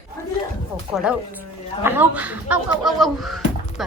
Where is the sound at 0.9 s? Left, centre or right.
Centre.